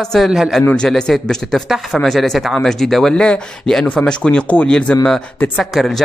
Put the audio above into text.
هل أنه الجلسات باش تتفتح، فما جلسات عامة جديدة ولا؟ لأنه فما شكون يقول يلزم تتسكر.